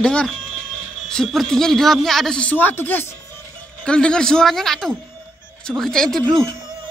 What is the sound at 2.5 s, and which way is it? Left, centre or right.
Speech, left.